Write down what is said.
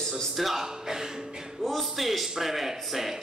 Сестра. Устиш превеце.